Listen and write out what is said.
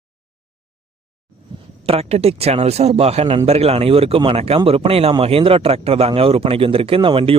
Tractor Tech channel சார்பாக நண்பர்கள் அனைவருக்கும் வணக்கம். விற்பனையில் மகேந்திரா டிராக்டர் தாங்க விற்பனைக்கு வந்திருக்கு. இந்த வண்டி.